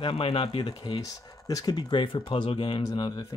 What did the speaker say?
That might not be the case. This could be great for puzzle games and other things.